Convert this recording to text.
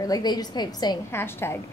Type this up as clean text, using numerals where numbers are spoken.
Like, they just kept saying hashtag.